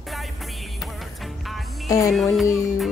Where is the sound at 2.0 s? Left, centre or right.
Centre.